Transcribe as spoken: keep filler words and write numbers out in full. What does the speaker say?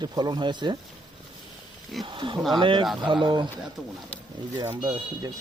ফলন হয়েছে, অনেক ভালো। এই যে আমরা।